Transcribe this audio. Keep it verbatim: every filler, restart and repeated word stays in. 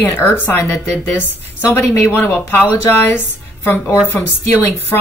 An earth sign that did this. Somebody may want to apologize from or from stealing from.